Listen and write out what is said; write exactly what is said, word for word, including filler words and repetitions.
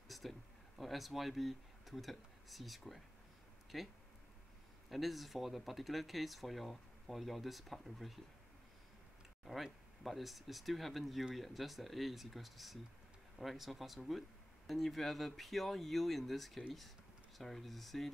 This thing, or S Y B two third C square. Okay, and this is for the particular case for your for your this part over here. Alright, but it's, it still haven't yield yet, just that A is equals to C. Alright, so far so good. And if you have a pure yield in this case, sorry, this is C.